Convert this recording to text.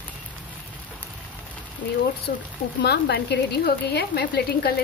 ये ओट्स उपमा बन के रेडी हो गई है। मैं प्लेटिंग कर।